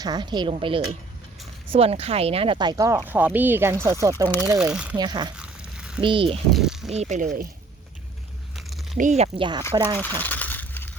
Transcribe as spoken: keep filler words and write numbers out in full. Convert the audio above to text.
คะเทลงไปเลย ส่วนไข่นะเดี๋ยวไต่ก็ขอบี้กันสดๆตรงนี้เลยเนี่ยค่ะ บี้บี้ไปเลย บี้หยาบๆก็ได้ค่ะ